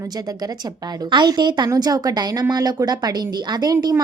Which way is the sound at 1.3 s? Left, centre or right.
Right.